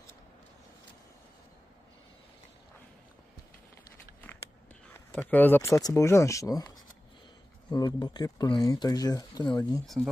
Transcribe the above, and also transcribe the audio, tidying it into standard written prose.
Tak zapsat se bohužel nešlo. Logbook je plný, takže to nevadí. Jsem tam.